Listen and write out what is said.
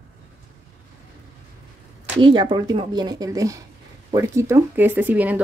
Y ya por último viene el de puerquito, que este sí viene en